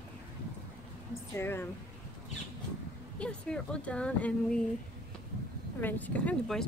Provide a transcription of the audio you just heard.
So, yes, we are all done and we are ready to go home. The boys